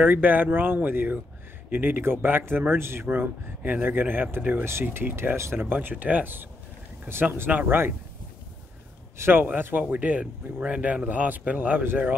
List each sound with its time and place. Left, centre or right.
0.0 s speech: right
9.2 s speech: right